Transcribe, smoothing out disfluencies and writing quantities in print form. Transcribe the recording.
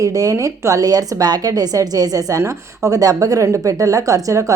ఈ డేని 12 years బ్యాకే decide చేసేసాను. ఒక దెబ్బకి రెండు పిట్టల ఖర్చులో.